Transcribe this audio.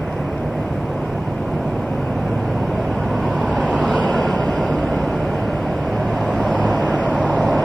(no speech)